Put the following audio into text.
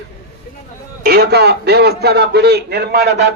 ఈ యొక్క దేవస్థానం గుడి నిర్మాణ.